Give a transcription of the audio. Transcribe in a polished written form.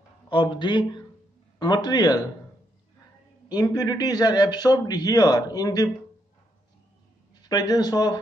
of the material. Impurities are absorbed here in the presence of